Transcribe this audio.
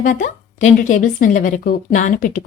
తర్వాత 2 టేబుల్ స్పూన్ల వరకు నానబెట్టుకు.